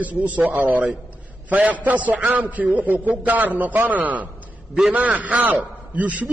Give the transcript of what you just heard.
Wuu soo arooray. Fayakhtasu caamkii wuxuu ku gaar noqonaa bimaa xaal.